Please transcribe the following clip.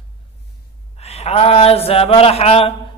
হা জবর হা।